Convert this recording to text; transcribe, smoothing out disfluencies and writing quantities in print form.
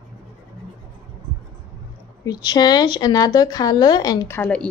We change another color and color it.